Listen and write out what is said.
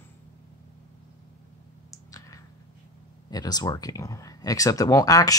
It is working, except it won't actually.